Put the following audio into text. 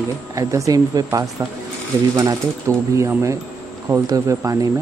At the same way pasta जब भी बनाते तो भी हमें खौलते हुए पानी में।